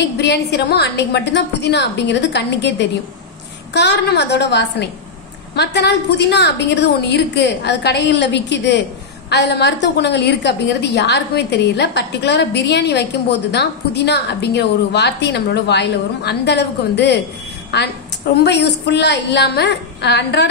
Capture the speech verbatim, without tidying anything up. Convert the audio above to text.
பிரியாணி செய்கிறோமோ அன்னைக்கு மட்டும்தான் புதினா அப்படிங்கிறது கண்ணுக்கே தெரியும். காரணம் அதோட வாசனை. மற்ற நாள் புதினா அப்படிங்கிறது ஒன்று இருக்கு, அது கடைகளில் விற்கிது, அதில் மருத்துவ குணங்கள் இருக்கு அப்படிங்கிறது யாருக்குமே தெரியல. பர்டிகுலராக பிரியாணி வைக்கும்போது தான் புதினா அப்படிங்கிற ஒரு வார்த்தை நம்மளோட வாயில வரும். அந்த அளவுக்கு வந்து ரொம்ப யூஸ்ஃபுல்லாக இல்லாமல் அன்றாட.